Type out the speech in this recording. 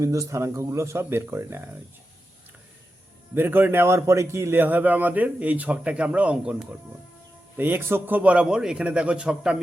বিন্দু স্থানাঙ্কগুলো সব বের করে নেওয়া হয়েছে। বের করে নেওয়ার পরে কি হবে আমাদের এই ছকটাকে আমরা অঙ্কন করব। তো এক্স অক্ষ বরাবর এখানে দেখো ছকটা আমি।